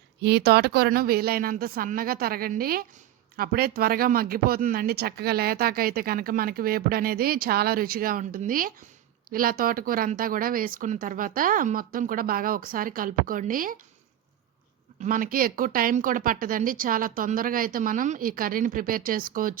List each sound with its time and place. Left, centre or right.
0.2 s speech: right
15.0 s speech: right